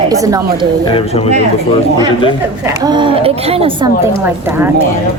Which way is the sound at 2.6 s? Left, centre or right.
Centre.